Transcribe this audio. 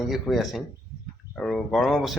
শুই আছে। আৰু গৰমৰ বস্তু।